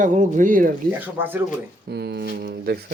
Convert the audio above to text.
গরু ভিড় আর কি। 105-এর উপরে। দেখছেন।